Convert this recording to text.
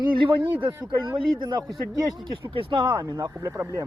Леванида, сука, инвалиды, нахуй, сердечники, сука, с ногами, нахуй, бля, проблемы.